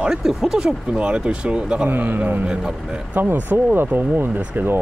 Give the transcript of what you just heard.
あれってフォトショップのあれと一緒だからだろうね、多分ね。多分そうだと思うんですけど。